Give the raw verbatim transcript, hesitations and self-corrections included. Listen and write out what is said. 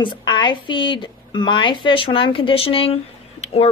I feed my fish when I'm conditioning or